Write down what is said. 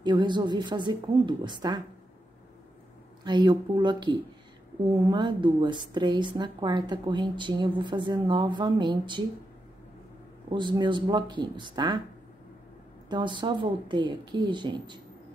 Eu resolvi fazer com duas, tá? Aí, eu pulo aqui, uma, duas, três, na quarta correntinha, eu vou fazer novamente os meus bloquinhos, tá? Então, eu só voltei aqui, gente.